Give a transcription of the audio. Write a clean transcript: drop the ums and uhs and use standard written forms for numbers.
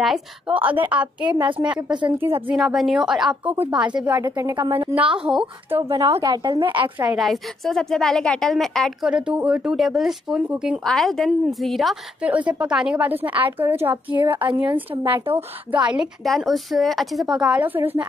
Rice. तो अगर आपके मेस में आपके पसंद की सब्जी ना बनी हो और आपको कुछ बाहर से भी ऑर्डर करने का मन ना हो तो बनाओ केटल में egg fried rice. सो सबसे पहले केटल में ऐड करो 2 tablespoon cooking oil, then ज़ीरा। फिर उसे पकाने के बाद उसमें ऐड करो चॉप किए हुए onions, tomato, garlic. Then उसे अच्छे से पका लो। फिर उसमें